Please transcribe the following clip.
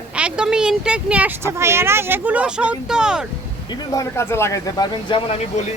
একদমই ইনটেক নিয়ে আসছে ভাইয়ারা, এগুলো 70। বিভিন্ন ধরনের কাজে লাগাইতে পারবেন। যেমন আমি বলি।